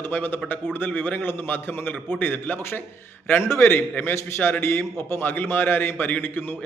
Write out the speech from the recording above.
അതുമായി ബന്ധപ്പെട്ട കൂടുതൽ വിവരങ്ങളൊന്നും മാധ്യമങ്ങൾ റിപ്പോർട്ട് ചെയ്തിട്ടില്ല. പക്ഷേ രണ്ടുപേരെയും, രമേശ് പിഷാരടിയെയും ഒപ്പം അഖിൽ മാരാരെയും പരിഗണിക്കുന്നു.